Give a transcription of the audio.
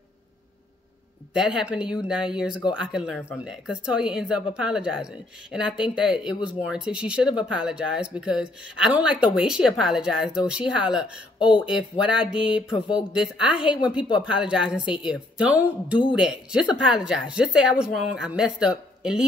That happened to you 9 years ago. I can learn from that. Because Toya ends up apologizing. And I think that it was warranted. She should have apologized because I don't like the way she apologized, though. She holler, oh, if what I did provoked this. I hate when people apologize and say if. Don't do that. Just apologize. Just say I was wrong. I messed up and leave.